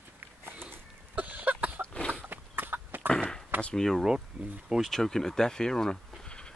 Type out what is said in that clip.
That's my eel rod. Boy's choking to death here on a